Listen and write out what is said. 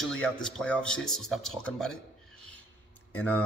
Out this playoff shit, so stop talking about it. And